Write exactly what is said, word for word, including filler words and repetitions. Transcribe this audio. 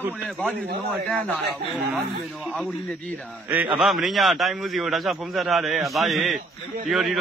ဘာဒီကျွန်တော်ကတန်းလာတာပေါ့ဘာဒီကျွန်တော်အာကိုဒီနဲ့ပြေးတာ အေးအဘမင်းညတိုင်းမှုစီကိုတောက်လျှောက်ဖုန်းဆက်ထားတယ်အဘရေဒီလိုဒီ။